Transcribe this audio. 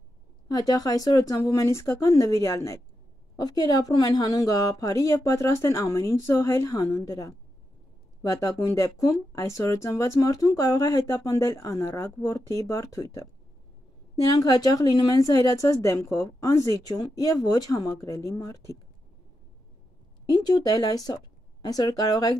Հաճախ այս օրը ծնվում են իսկական նվիրյալներ, ովքեր ապրում են հանուն գաղափարի և պատրաստ են ամեն ինչ զոհել հանուն դրա։ Վատագույն դեպքում այս օրը ծնված մարդուն կարող է հետապնդել անառակ որդի բարդույթը։ Նրանք հաճախ լինում են զայրացած դեմքով, անզիջում և ոչ համակրելի մարդիկ։ Ինչ ուտել այսօր։ Այսօր կարող եք